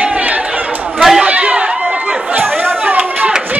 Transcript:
Hey, y'all get up right quick. Hey, y'all get up real quick.